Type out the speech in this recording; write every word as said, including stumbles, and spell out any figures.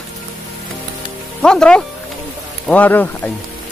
Kontrol. Waduh, aing.